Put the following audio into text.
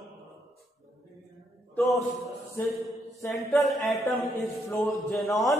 तो central atom is xenon.